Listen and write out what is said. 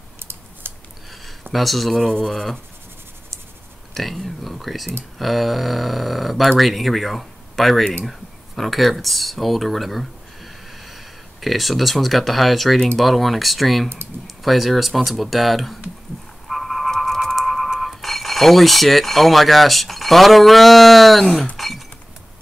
Mouse is a little, dang, a little crazy. By rating, here we go. By rating. I don't care if it's old or whatever. Okay, so this one's got the highest rating, Bottle Run Extreme. Plays Irresponsible Dad. Holy shit, oh my gosh. Bottle Run!